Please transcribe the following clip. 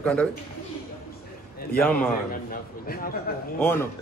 Kandabe. Yeah, man. Ono.